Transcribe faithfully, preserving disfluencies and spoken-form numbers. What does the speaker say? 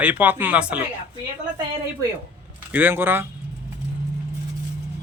అయిపోతుంది అసలు. పీతల తయారైపోయావు. ఇదేం కూర?